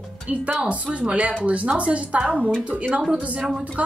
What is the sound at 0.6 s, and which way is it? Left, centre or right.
Speech, right.